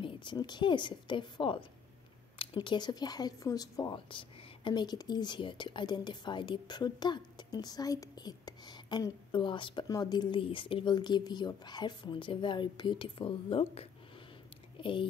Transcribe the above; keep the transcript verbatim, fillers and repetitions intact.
In case if they fall, in case of your headphones falls, and make it easier to identify the product inside it. And last but not the least, it will give your headphones a very beautiful look, a